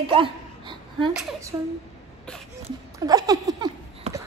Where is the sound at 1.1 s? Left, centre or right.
Centre.